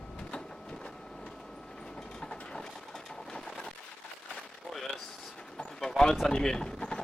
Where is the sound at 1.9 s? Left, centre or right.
Centre.